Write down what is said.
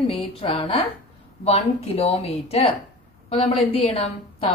Metre ആണ് 1 kilometre. അപ്പൊ നമ്മൾ എന്ത് ചെയ്യണം?